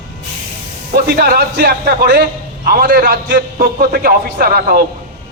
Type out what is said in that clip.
প্রতিটা রাজ্যে একটা করে আমাদের রাজ্যের পক্ষ থেকে অফিসার রাখা হোক।